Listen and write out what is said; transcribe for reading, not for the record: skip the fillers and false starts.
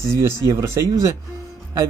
Звезд Евросоюза.